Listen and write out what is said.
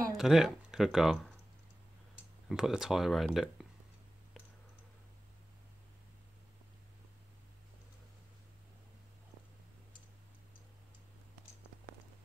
Done it? Good girl. And put the tie around it.